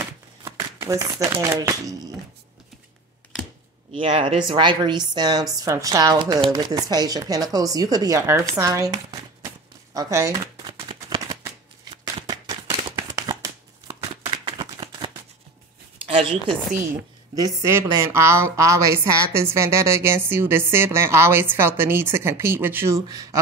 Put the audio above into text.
What's the energy? Yeah, this rivalry stems from childhood with this Page of Pentacles. You could be an earth sign, okay? As you can see, this sibling always had this vendetta against you. The sibling always felt the need to compete with you.